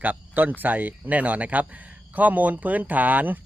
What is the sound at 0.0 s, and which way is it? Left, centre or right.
Speech, right.